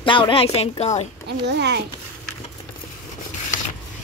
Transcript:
Đâu để hai xem coi. Em gửi hai.